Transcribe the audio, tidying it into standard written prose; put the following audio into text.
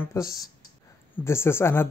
Campus. This is another.